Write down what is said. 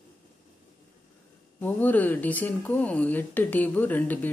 ஒவ்வொரு டிசைனுக்கும் 8 tube 2 bead.